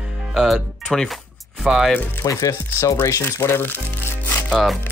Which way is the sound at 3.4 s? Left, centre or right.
Left.